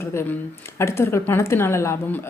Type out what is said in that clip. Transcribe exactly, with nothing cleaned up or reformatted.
சொல்கிறது, அடுத்தவர்கள் பணத்தினால லாபம்.